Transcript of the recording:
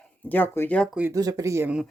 Дякую, дякую, дуже приємно.